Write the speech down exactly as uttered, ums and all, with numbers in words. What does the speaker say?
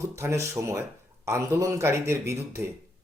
অভ্যুত্থানের সময় আন্দোলনকারীদের বিরুদ্ধে।